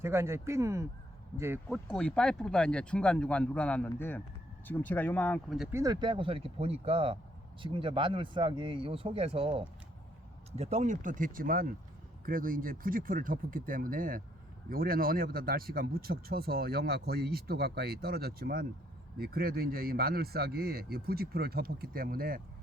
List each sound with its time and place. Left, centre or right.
0.0 s speech: centre
1.7 s speech: centre
5.5 s speech: centre; by 22.4 s right